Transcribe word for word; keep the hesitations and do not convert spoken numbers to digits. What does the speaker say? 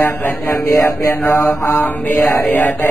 ปจเมียเปียโนหังเมียเรียเต